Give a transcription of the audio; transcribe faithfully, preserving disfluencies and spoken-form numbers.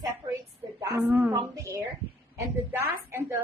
Separates the dust Mm-hmm. from the air, and the dust and the